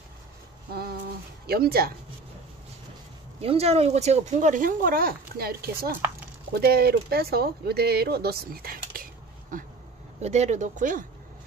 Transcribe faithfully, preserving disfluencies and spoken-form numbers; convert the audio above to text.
어, 염자. 염자는 이거 제가 분갈이 한 거라 그냥 이렇게 해서 그대로 빼서 요대로 넣습니다. 이렇게 어, 요대로 넣고요.